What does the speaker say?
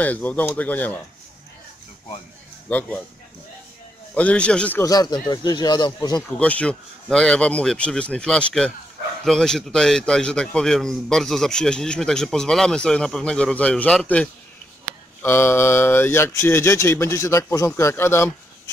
Jest, bo w domu tego nie ma. Dokładnie. Dokładnie. Oczywiście wszystko żartem traktujcie, Adam w porządku gościu. No ja wam mówię, przywiózł mi flaszkę. Trochę się tutaj, tak że tak powiem, bardzo zaprzyjaźniliśmy, także pozwalamy sobie na pewnego rodzaju żarty. Jak przyjedziecie i będziecie tak w porządku jak Adam,